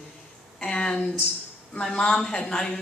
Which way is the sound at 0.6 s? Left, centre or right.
Centre.